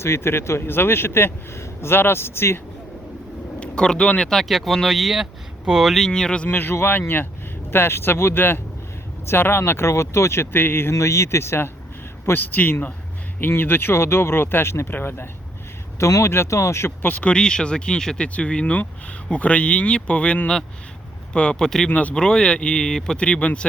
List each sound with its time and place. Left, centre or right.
0.0 s speech: left
3.6 s speech: centre
4.3 s speech: centre
6.1 s speech: centre
6.5 s speech: left
10.9 s speech: left
12.4 s a man's voice: left
16.0 s speech: left
17.0 s a man's voice: left
17.2 s speech: centre
21.6 s speech: centre
21.8 s a man's voice: left
22.1 s speech: centre
23.1 s speech: left